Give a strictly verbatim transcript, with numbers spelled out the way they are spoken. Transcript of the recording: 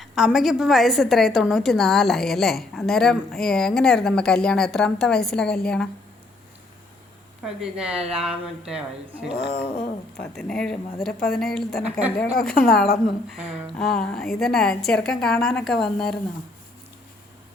അമ്മയ്ക്കിപ്പം വയസ്സ് എത്രയായി? തൊണ്ണൂറ്റി നാലായി അല്ലേ? അന്നേരം എങ്ങനെയായിരുന്നു അമ്മ കല്യാണം? എത്രാമത്തെ വയസ്സിലാണ് കല്യാണം? പതിനേഴാമത്തെ വയസ്സിൽ. ഓ, പതിനേഴ്, മധുര പതിനേഴിൽ തന്നെ കല്യാണമൊക്കെ നടന്നു. ആ, ഇതന്നെ ചെറുക്കൻ കാണാനൊക്കെ വന്നായിരുന്നോ?